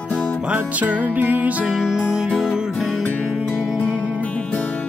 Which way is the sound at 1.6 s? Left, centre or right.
Centre.